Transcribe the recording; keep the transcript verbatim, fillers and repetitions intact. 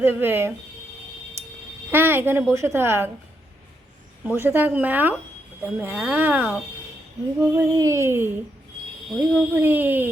দেবে। হ্যাঁ, এখানে বসে থাক, বসে থাক। ম্যাও, ওটা ম্যাও। ওই বাবারে, ওই বাবারে।